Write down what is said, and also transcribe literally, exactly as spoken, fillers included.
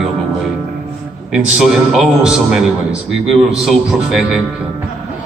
Other way. In so, in oh so many ways. We, we were so prophetic. And